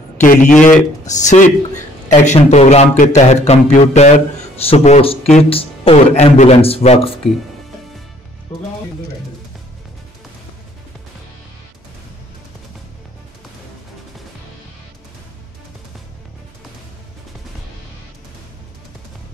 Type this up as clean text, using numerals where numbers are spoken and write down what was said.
के लिए SVEEP action programme के तहत computer, sports kits और एम्बुलेंस वक्फ की।